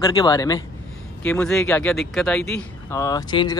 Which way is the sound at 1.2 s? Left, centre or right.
Centre.